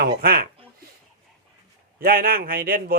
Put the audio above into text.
65 ยายนางให้เด่นบ